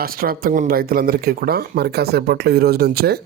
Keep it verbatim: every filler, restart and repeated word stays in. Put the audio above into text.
రాష్ట్ర వ్యాప్తంగా ఉన్న రైతులందరికీ కూడా మరి కాసేపట్లో ఈ రోజు నుంచే.